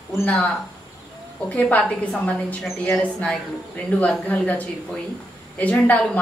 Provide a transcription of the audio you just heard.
ఉన్న ఒకే పార్టీకి సంబంధించిన టీఆర్ఎస్ నాయకులు రెండు వర్గాలుగా చీలిపోయి ఎజెండాలు.